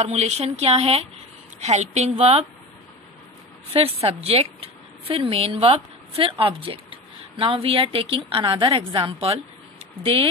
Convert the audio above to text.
Formulation क्या है? Helping verb, फिर subject, फिर main verb, फिर object. Now we are taking another example. They